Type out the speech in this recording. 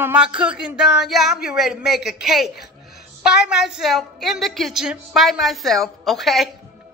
My cooking done. Y'all, I'm getting ready to make a cake by myself in the kitchen, by myself, okay?